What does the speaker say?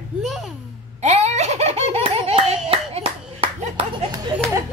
Ne. Eh!